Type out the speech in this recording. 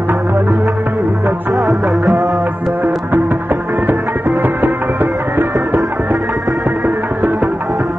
ولي د چا له لاسه.